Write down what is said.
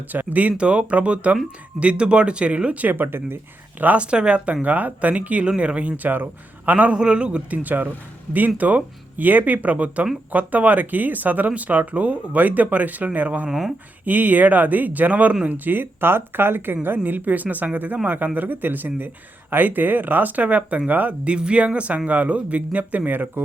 దీంతో ప్రభుత్వం దిద్దుబాటు చర్యలు చేపట్టింది. రాష్ట్ర వ్యాప్తంగా తనిఖీలు నిర్వహించారు. అనర్హులు గుర్తించారు. దీంతో ఏపీ ప్రభుత్వం కొత్త వారికి సదరం స్లాట్లు, వైద్య పరీక్షల నిర్వహణను ఈ ఏడాది జనవరి నుంచి తాత్కాలికంగా నిలిపివేసిన సంగతి అయితే మనకందరికీ తెలిసిందే. అయితే రాష్ట్ర వ్యాప్తంగా దివ్యాంగ సంఘాలు విజ్ఞప్తి మేరకు.